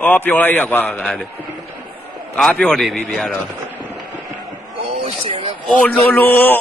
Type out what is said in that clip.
အော်ပြောလိုက်ရကွာငါလေအားပြောနေပြီဗျာတော့။ အိုလိုလို။